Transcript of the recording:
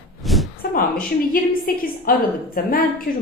Tamam mı? Şimdi 28 Aralık'ta Merkür